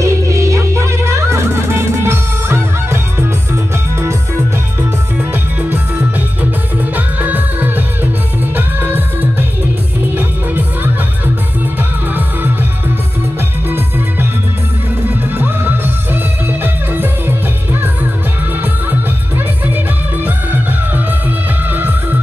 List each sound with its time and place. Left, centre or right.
0.0 s music: right
7.0 s music: right
10.1 s music: right
13.7 s music: right
15.0 s music: right
18.6 s music: right
21.6 s music: right